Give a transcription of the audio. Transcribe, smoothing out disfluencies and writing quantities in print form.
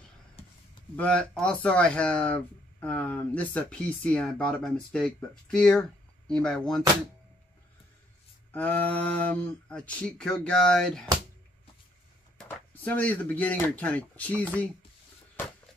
But also I have, this is a PC and I bought it by mistake, but Fear, anybody wants it. A cheat code guide. Some of these at the beginning are kind of cheesy.